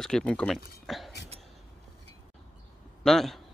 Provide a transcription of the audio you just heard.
Let's keep them coming. Right.